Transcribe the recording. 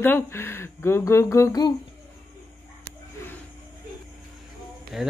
Daw. Go, go, go, go. Ayan.